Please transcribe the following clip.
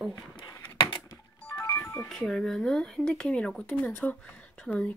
이렇게 열면은 핸디캠이라고 뜨면서 전원이.